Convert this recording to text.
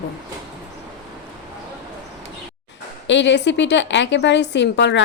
এই রেসিপিটা একেবারেই সিম্পল।